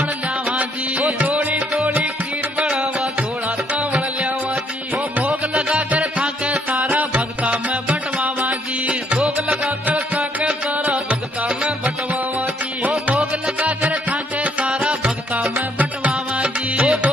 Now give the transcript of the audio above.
ल्यावा जी। ओ थोड़ी थोड़ी खीर बनावा थोड़ा चावल ल्यावा जी। ओ भोग लगा कर थाके सारा भगता में बंटवावा जी। भोग लगा कर थाके सारा भगता में बंटवावा जी। ओ भोग लगा कर थाके सारा भगता में बंटवावा जी। ओ।